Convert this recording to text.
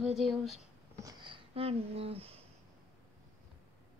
Videos. I don't know.